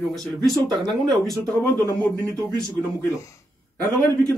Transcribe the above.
Au qai sa lai veisautaka, na gauna ya au veisautaka vakadua na mode ni neitou veisuki na Muka-i-Lau. Yaco ga ni vei keda.